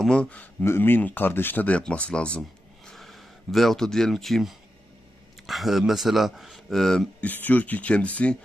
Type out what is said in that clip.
Mümin kardeşine de yapması lazım. Veyahut da diyelim ki mesela istiyor ki kendisi.